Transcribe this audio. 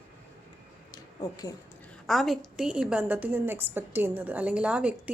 okay, ആ വ്യക്തി ഈ ബന്ധത്തിൽ നിന്ന് എക്സ്പെക്റ്റ് ചെയ്യുന്നത്, അല്ലെങ്കിൽ ആ വ്യക്തി